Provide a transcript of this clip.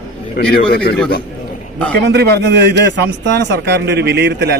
20-ൽ 20. മുഖ്യമന്ത്രി പറഞ്ഞത് ഇത് സംസ്ഥാന സർക്കാരിന്റെ ഒരു വിലയിരുത്തലല്ല.